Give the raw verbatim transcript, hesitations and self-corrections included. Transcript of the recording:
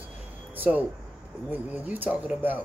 So when, when you talking about